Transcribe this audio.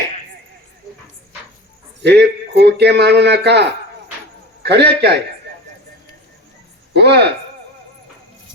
हे खोटे मानू नका, खरेच आहे. व.